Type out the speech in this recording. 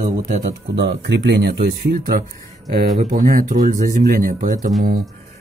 Вот этот, куда крепление, то есть фильтра, выполняет роль заземления, поэтому.